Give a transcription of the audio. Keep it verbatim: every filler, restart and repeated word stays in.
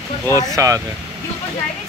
बहुत साथ है।